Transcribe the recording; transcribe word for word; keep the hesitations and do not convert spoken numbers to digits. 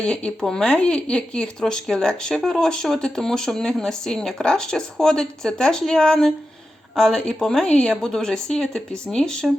Є іпомеї, яких трошки легше вирощувати, тому що в них насіння краще сходить, це теж ліани, але іпомеї я буду вже сіяти пізніше.